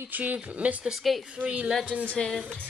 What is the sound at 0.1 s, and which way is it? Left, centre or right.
Speech, right.